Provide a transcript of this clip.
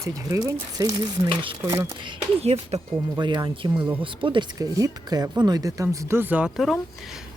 Гривень, це зі знижкою. І є в такому варіанті мило господарське рідке. Воно йде там з дозатором.